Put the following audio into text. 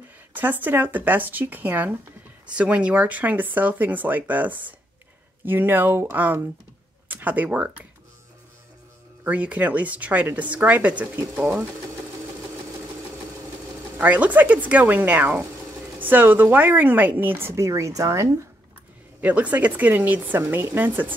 Test it out the best you can, so when you are trying to sell things like this, you know how they work. Or you can at least try to describe it to people. All right, looks like it's going now. So the wiring might need to be redone. It looks like it's going to need some maintenance. It's